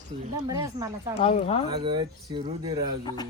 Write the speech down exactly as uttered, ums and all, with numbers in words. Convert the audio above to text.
दमरेस मला चालू. हा. अगं चिरू दे राजू.